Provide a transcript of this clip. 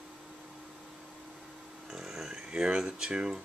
Alright, here are the two